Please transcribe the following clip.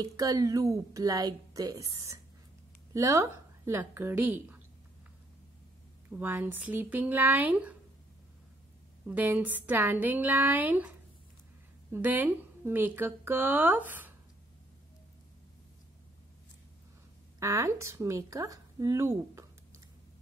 Make a loop like this. L, lakdi. One sleeping line, then standing line, then make a curve and make a loop.